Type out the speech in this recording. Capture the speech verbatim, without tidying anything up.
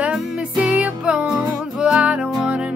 Let me see your bones. Well, I don't wanna.